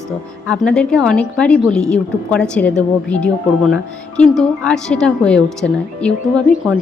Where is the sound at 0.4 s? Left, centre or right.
Centre.